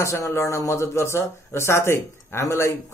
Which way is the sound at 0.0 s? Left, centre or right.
Left.